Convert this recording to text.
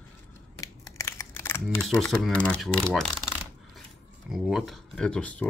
Не с той стороны я начал рвать. Вот, эту сторону.